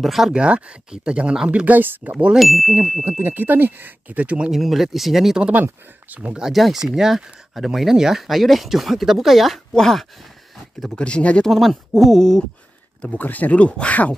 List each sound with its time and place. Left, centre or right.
0.0 s speech: centre
0.3 s speech: right
2.3 s speech: centre
2.8 s ding: centre
3.1 s speech: right
3.3 s speech: right
4.1 s speech: right
4.5 s speech: centre
5.5 s speech: right
6.5 s speech: centre
11.0 s speech: left
11.4 s speech: centre
13.1 s speech: left